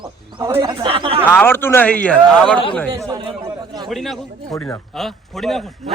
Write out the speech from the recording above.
આવડતું નહીં યાર, આવડતું નહીં. ફોડી નાખું. ફોડી નાખ. હા, ફોડી નાખું.